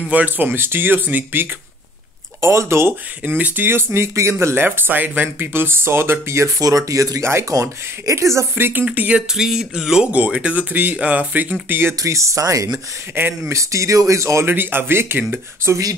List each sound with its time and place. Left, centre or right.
0.1 s speech: right
2.4 s speech: right
3.3 s speech: right
4.6 s speech: right
6.6 s speech: right
7.2 s speech: right
7.5 s speech: right
8.9 s speech: right
9.3 s a sound: centre
10.1 s speech: centre
12.0 s speech: right
13.2 s speech: right
13.5 s speech: right
14.4 s speech: right